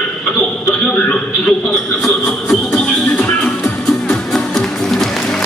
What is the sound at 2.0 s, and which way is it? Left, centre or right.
Music, centre.